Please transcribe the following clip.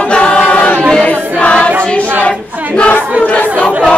Podaje znaci się na współczesną.